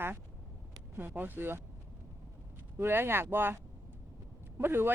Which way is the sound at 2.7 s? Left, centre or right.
Right.